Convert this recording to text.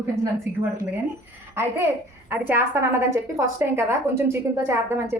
చూపించడానికి సిగ్గుపడుతుంది కానీ అయితే అది చేస్తానన్నదని చెప్పి ఫస్ట్ టైం కదా కొంచెం చికెన్తో చేద్దామని చెప్పి.